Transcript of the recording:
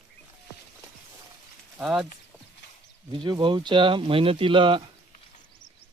आज विजूभाऊच्या मेहनतीला.